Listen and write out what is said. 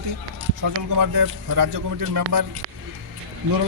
সজল কুমার দেব, রাজ্য কমিটির মেম্বার নুরুল।